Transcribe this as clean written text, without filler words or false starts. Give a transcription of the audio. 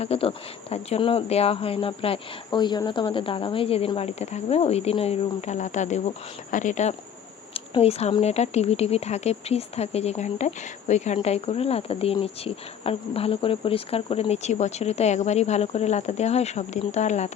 থাকে তো তার জন্য দেওয়া হয় না প্রায়। ওই জন্য তোমাদের দাদাভাই যেদিন বাড়িতে থাকবে ওই দিন ওই রুমটা লাতা দেবো। আর এটা ওই সামনেটা টিভি থাকে, ফ্রিজ থাকে যেখানটায়, ওইখানটায় করে লাতা দিয়ে নিচ্ছি। আর ভালো করে পরিষ্কার করে নিচ্ছি। বছরে তো একবারই ভালো করে লাতা দেওয়া হয়, সব দিন তো আর লাতা।